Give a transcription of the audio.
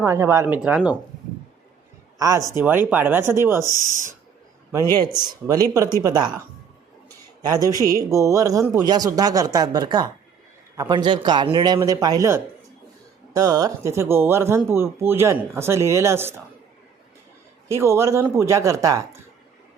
माझ्या बालमित्रांनो, आज दिवाळी पाडव्याचा दिवस म्हणजेच बलिप्रतिपदा. या दिवशी गोवर्धन पूजासुद्धा करतात बरं का. आपण जर कानड्यामध्ये पाहिलं तर तिथे गोवर्धन पूजन असं लिहिलेलं असतं. ही गोवर्धन पूजा करतात.